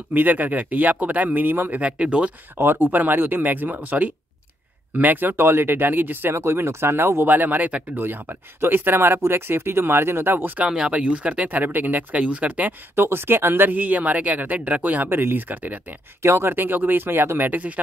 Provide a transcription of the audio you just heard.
Major करके रखते हैं। ये आपको बताया minimum effective dose, और ऊपर हमारी होती है मैक्सिमम टॉलरेटेड, यानी कि जिससे हमें कोई भी नुकसान ना हो, वो वाले हमारे इफेक्टिव डोज यहाँ पर। तो इस तरह हमारा पूरा एक सेफ्टी जो मार्जिन होता है उसका हम यहाँ पर यूज करते हैं, थेरेपेटिक इंडेक्स का यूज करते हैं। तो उसके अंदर ही ये हमारे क्या करते हैं, ड्रग को यहाँ पर रिलीज करते रहते हैं। क्यों करते हैं? क्योंकि भाई इसमें या तो मैट्रिक्स सिस्टम।